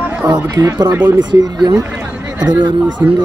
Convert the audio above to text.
അത് കീപ്പർ ആ ball miss ചെയ്തിരിക്കുകയാണ്. അതിലൊരു സിംഗിൾ.